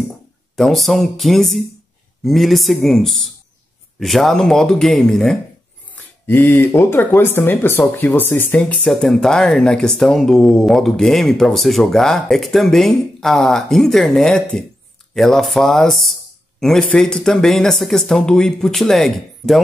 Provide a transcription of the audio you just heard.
Então são 15 milissegundos. Já no modo game, né? E outra coisa também, pessoal, que vocês têm que se atentar na questão do modo game para você jogar, é que também a internet, ela faz um efeito também nessa questão do input lag. Então,